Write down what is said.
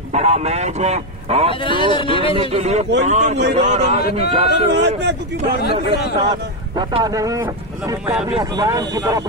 बड़ा मैच है और गिरने के लिए 5000 आदमी जाते हुए के साथ पता नहीं सिक्का भी आसमान की तरफ।